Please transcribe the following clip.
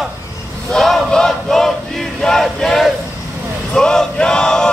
Σαββατοκυριακές στο διάολο.